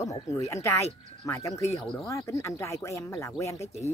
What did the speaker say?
Có một người anh trai mà trong khi hồi đó tính anh trai của em là quen cái chị.